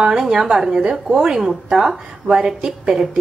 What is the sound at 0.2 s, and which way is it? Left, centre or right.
A woman's voice, centre.